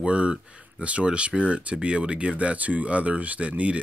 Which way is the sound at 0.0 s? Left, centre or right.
Right.